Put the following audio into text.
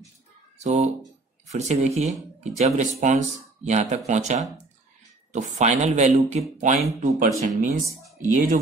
सो फिर से देखिए कि जब रिस्पॉन्स यहाँ तक पहुंचा तो फाइनल वैल्यू के 0.2% मीन्स ये जो।